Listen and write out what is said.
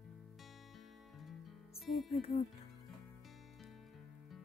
See if I go up.